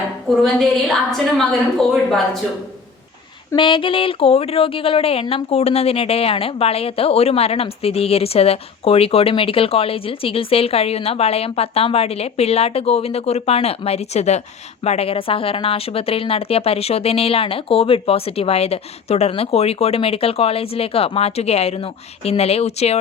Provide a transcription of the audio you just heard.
കുറുവന്തേരിയിൽ അച്ഛനും മകനും കോവിഡ് ബാധിച്ചു. മേഖലയിൽ കോവിഡ് രോഗികളുടെ എണ്ണം കൂടുന്നതിനിടെയാണ് വളയത്ത് ഒരു മരണം സ്ഥിരീകരിച്ചത്. കോഴിക്കോട് മെഡിക്കൽ കോളേജിൽ ചികിത്സയിൽ കഴിയുന്ന വളയം 10-ാം വാർഡിലെ പിള്ളാട്ട് ഗോവിന്ദക്കുറുപ്പാണ് മരിച്ചത്. വടകര സഹകരണ ആശുപത്രിയിൽ നടത്തിയ പരിശോധനയിലാണ് കോവിഡ് പോസിറ്റീവായത്. തുടർന്ന് കോഴിക്കോട് മെഡിക്കൽ കോളേജിലേക്ക് മാറ്റുകയായിരുന്നു. ഇന്നലെ ഉച്ചയോടെ.